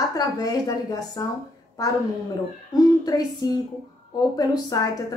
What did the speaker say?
Através da ligação para o número 135 ou pelo site.